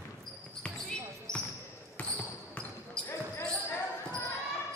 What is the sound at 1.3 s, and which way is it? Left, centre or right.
Basketball bounce, left.